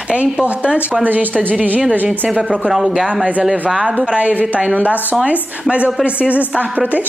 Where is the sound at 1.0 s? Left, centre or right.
Right.